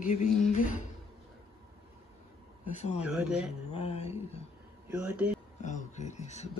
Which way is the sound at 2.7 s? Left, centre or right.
Left.